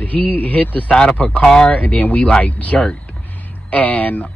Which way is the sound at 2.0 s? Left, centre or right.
Left.